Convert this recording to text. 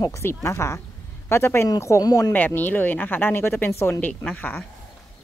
60 นะคะ ก็จะเป็นโค้งมนแบบนี้เลยนะคะ ด้านนี้ก็จะเป็นโซนเด็กนะคะ